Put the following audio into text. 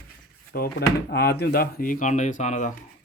Top ഇടാൻ ആദ്യം ഇതാ ഈ കാണുന്ന ഈ സാധനം ഇതാ.